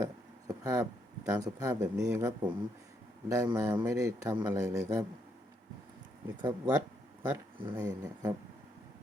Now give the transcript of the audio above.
สภาพตามสภาพแบบนี้ครับผม ได้มาไม่ได้ทำอะไรเลยครับ นี่ครับวัดอะไรเนี่ยครับ